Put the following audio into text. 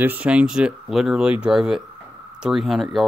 Just changed it, literally drove it 300 yards.